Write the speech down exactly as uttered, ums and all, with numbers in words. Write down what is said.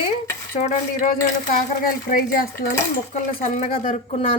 చూడండి, ఈరోజు నేను కాకరకాయలు ఫ్రై చేస్తున్నాను. ముక్కల్ని సన్నగా తరుక్కున్నాను.